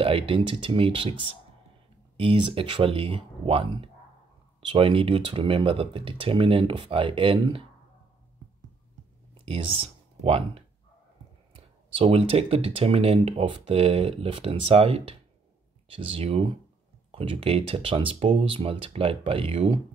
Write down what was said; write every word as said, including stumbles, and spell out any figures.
Identity matrix is actually one. So I need you to remember that the determinant of I N is one. So we'll take the determinant of the left-hand side, which is U conjugated transpose multiplied by U.